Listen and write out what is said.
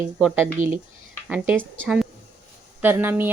पोटात गेली आणि टेस्ट छान. तर ना मी.